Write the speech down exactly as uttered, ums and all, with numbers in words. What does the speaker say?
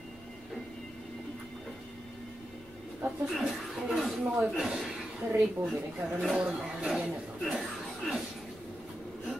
Katsois, jos noin ripuli, niin käydä normaali enemmän.